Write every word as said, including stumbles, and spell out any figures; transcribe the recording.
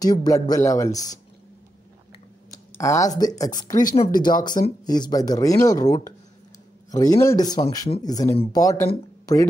Blood levels. As the excretion of digoxin is by the renal route, renal dysfunction is an important